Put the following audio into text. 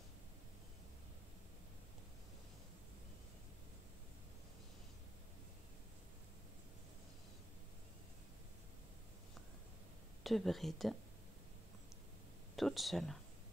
Deux brides toute seule.